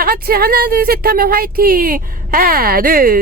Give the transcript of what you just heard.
다 같이 하나 둘 셋 하면 화이팅! 하나 둘.